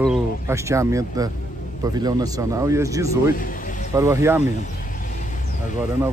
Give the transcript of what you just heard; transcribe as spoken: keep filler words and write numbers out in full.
O hasteamento da Pavilhão Nacional e às dezoito para o arriamento. Agora nós